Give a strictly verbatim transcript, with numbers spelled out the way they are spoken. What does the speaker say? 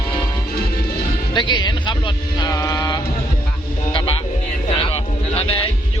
ตะกี้เห็นขับรถอ่ากระบะ แม่นบ่ตั้งแต่อยู่